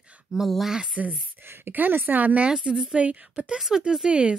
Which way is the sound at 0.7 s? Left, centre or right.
Right.